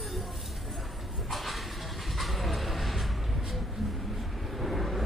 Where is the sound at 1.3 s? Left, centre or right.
Centre.